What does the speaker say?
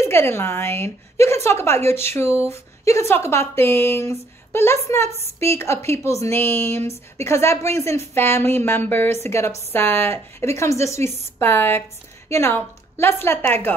Get in line. You can talk about your truth. You can talk about things, but let's not speak of people's names because that brings in family members to get upset. It becomes disrespect. You know, let's let that go.